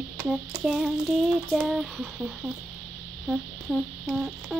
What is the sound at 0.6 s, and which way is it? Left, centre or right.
Humming, centre.